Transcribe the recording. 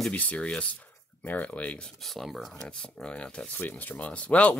To be serious. Marit Lage's Slumber. That's really not that sweet, Mr. Moss. Well,